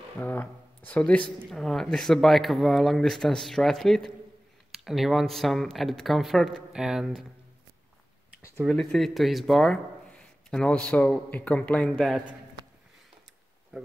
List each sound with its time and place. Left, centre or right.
0.2 s speech: left
1.5 s speech: centre
8.6 s speech: centre
10.5 s a man's voice: centre
13.7 s speech: centre